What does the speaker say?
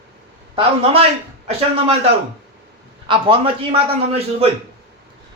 તારું નમાય અસલ નમાય તારું. આ ફોનમાં ચી માતા નમ લઈશું બોલ.